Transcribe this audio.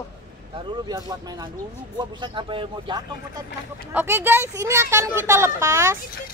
Taruh dulu biar buat mainan dulu. Gua buset sampai mau jatuh gua tadi nangkepnya. Oke guys, ini akan kita lepas.